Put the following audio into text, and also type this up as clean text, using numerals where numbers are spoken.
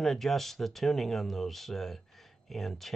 Adjust the tuning on those antennas.